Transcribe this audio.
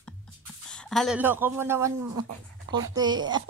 Aloloko mo naman, kuti.